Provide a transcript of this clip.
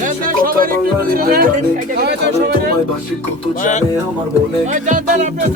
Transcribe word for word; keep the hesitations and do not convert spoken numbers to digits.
কথা বাঙালি গানে ভালো তোমায় বাসি কত জানে আমার মনে।